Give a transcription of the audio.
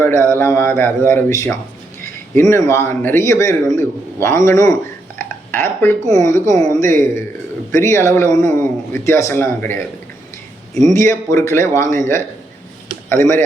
அதெல்லாம் வாங்காத, அது வேறு விஷயம். இன்னும் நிறைய பேர் வந்து வாங்கணும். ஆப்பிளுக்கும் இதுக்கும் வந்து பெரிய அளவில் ஒன்றும் வித்தியாசம்லாம் கிடையாது. இந்திய பொருட்களை வாங்குங்க. அதே மாதிரி.